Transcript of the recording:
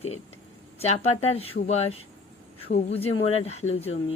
চা পাতার সুবাস, সবুজে মোড়া ঢালু জমি।